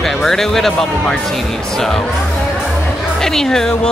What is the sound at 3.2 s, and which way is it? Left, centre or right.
Speech, centre.